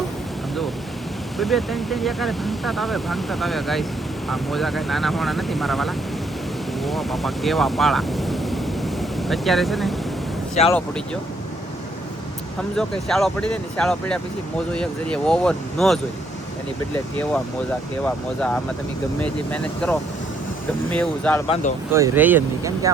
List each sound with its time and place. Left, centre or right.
1.4 s speech: centre
12.7 s speech: centre
18.0 s speech: centre
19.8 s speech: centre
21.4 s speech: centre
21.9 s speech: centre